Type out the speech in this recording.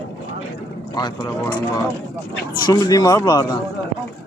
Aypara boyun var. Uçuşun bildiyin var bunlardan.